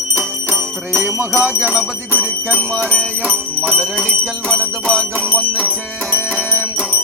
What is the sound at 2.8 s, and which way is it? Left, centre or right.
Jingle bell, centre.